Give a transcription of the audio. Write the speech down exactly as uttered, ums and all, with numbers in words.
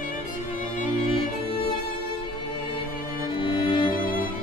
(no speech)